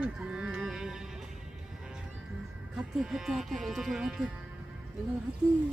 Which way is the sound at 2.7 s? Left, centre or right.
Centre.